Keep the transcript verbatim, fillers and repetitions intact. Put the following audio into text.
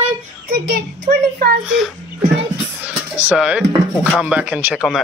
To get twenty thousand likes. So we'll come back and check on that.